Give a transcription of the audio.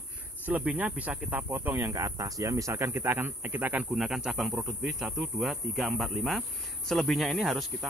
Selebihnya bisa kita potong yang ke atas ya. Misalkan kita akan gunakan cabang produktif 1, 2, 3, 4, 5. Selebihnya ini harus kita